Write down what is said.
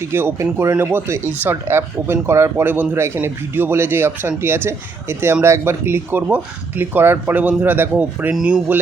Open করে নেব। তো InShot app open করার পরে বন্ধুরা, এখানে ভিডিও বলে যে অপশানটি আছে, এতে আমরা একবার ক্লিক করব। ক্লিক করার পরে বন্ধুরা দেখো, উপরে নিউ বলে।